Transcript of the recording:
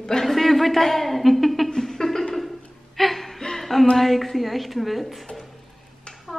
Ik zie je voeten. Amai, ik zie je echt wit.